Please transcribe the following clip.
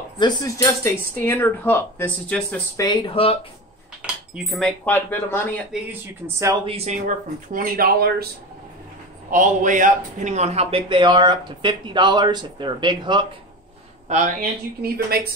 This is just a standard hook. This is just a spade hook. You can make quite a bit of money at these. You can sell these anywhere from $20 all the way up, depending on how big they are, up to $50 if they're a big hook. And you can even make